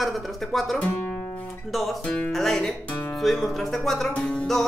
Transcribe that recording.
Cuerda, traste 4, 2, al aire, subimos traste 4, 2.